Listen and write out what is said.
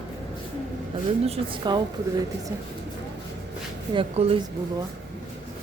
Але дуже цікаво подивитися, як колись було.